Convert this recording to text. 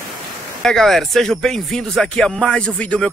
É, galera, sejam bem-vindos aqui a mais um vídeo do meu